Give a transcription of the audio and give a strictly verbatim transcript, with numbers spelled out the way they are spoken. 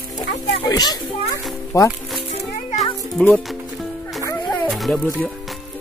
Wah, belut. Ada belut juga.